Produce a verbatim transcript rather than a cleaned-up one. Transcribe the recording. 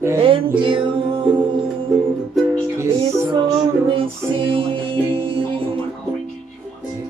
And you, it's only see.